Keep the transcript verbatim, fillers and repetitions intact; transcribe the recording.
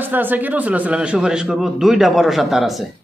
আছে কি রাসূলুল্লাহ সাল্লাল্লাহু আলাইহি ওয়াসাল্লামের সুপারিশ করবো, দুইটা ভরসা তার আছে।